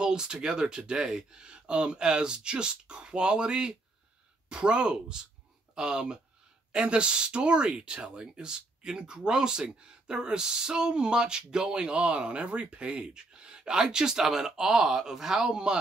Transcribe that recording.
Holds together today as just quality prose. And the storytelling is engrossing. There is so much going on on every page. I'm in awe of how much.